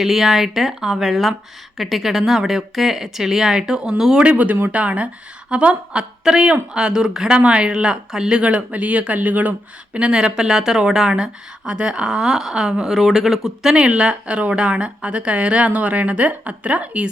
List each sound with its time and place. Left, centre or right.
0.0 s speech: centre
4.2 s speech: right
10.0 s speech: right; by 13.7 s centre
13.7 s speech: centre